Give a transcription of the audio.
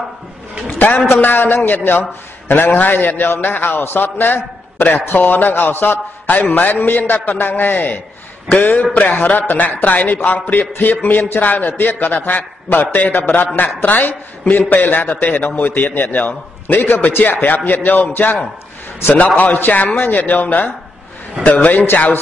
តាមដំណើរហ្នឹងញាតិញោមហ្នឹងហើយញាតិញោមណា ឱសថណា ព្រះធម៌ហ្នឹងឱសថហើយ មិនមែនមានតែប៉ុណ្ណឹងទេ គឺព្រះរតនត្រ័យនេះព្រះអង្គប្រៀបធៀបមានច្រើនទៅទៀត។ គាត់ថាបើទេសតែព្រះរតនត្រ័យមានពេលណាទៅទេសឯនោះមួយទៀតញាតិញោម។ នេះគឺបញ្ជាក់ប្រាប់ញាតិញោមអញ្ចឹង សនុកឲ្យចាំញាតិញោមណា ទៅវិញចៅ។